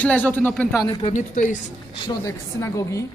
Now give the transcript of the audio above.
Leżał ten opętany pewnie, tutaj jest środek synagogi.